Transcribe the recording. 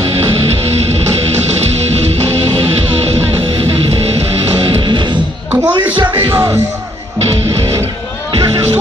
Como dice, amigos, que se